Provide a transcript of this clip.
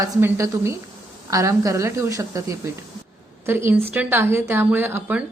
5 मिनिटं तुम्ही आराम करायला ठेवू शकतात हे पीठ. तर इन्स्टंट आहे, त्यामुळे आपण.